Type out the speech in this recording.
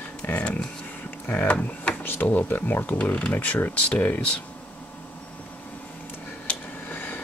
And add just a little bit more glue to make sure it stays.